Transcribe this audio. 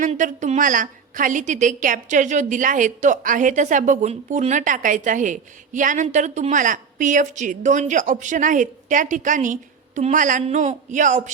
नंतर तुम्हाला खाली तिथे कॅप्चा जो दिला आहे तो आहे तसा बघून पूर्ण टाकायचा आहे. यानंतर तुम्हाला PFची दोन जे ऑप्शन आहेत, त्या ठिकाणी तुम्हाला नो या ऑप्शन.